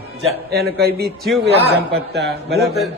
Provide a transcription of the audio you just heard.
જા. એને કઈ બી થયું એક્ઝામ પતતા, બરાબર.